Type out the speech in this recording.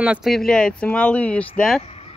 У нас появляется малыш, да?